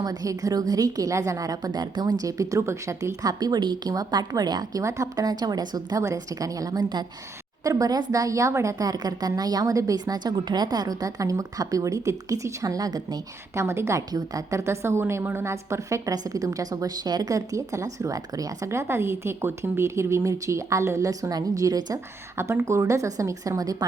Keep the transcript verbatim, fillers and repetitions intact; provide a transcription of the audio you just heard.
मध्ये घरोघरी केला जाणारा पदार्थ म्हणजे पितृपक्षातील थापीवडी किंवा पाटवड्या किंवा थापटणाच्या वड्यासुद्धा बऱ्याच ठिकाणी याला म्हणतात. तर बऱ्याचदा या वड्या तयार करताना यामध्ये बेसनाच्या गुठळ्या तयार होतात आणि मग थापीवडी तितकीशी छान लागत नाही, त्यामध्ये गाठी होतात. तर तसं होऊ नये म्हणून आज परफेक्ट रेसिपी तुमच्यासोबत शेअर करते. चला सुरुवात करूया. सगळ्यात आधी इथे कोथिंबीर, हिरवी मिरची, आलं, लसूण आणि जिरेचं आपण कोरडंच असं मिक्सरमध्ये.